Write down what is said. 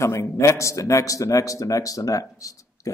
Coming next and next and next and next and next.